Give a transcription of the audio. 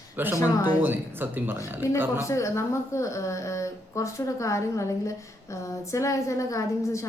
വിഷമം തോന്നി സത്യം പറഞ്ഞാൽ. പിന്നെ കുറച്ച് നമുക്ക് കുറച്ചുകൂടെ കാര്യങ്ങൾ അല്ലെങ്കിൽ ചില ചില കാര്യങ്ങൾ.